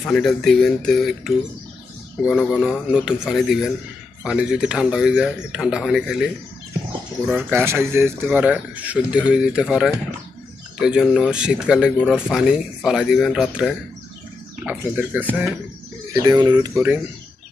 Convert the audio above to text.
পানিটা দিবেন তো একটু ঘন ঘন নতুন পানি দিবেন। পানি যদি ঠান্ডা হয়ে যায়, ঠান্ডা পানি খেলে ঘোড়ার কাশ হয়ে যেতে পারে, সর্দি হয়ে যেতে পারে। তো এই জন্য শীতকালে ঘোড়ার পানি ফালাই দিবেন রাত্রে। আপনাদের কাছে এটাই অনুরোধ করি।